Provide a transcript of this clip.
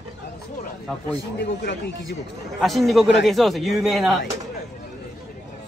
かっこいい。死んで極楽行き地獄とか。あ、死んで極楽、そうそう、有名な。